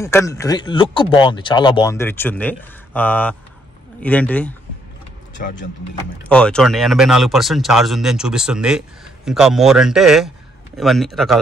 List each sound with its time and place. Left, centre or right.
0.0 s speech: centre
5.4 s speech: left
6.2 s speech: centre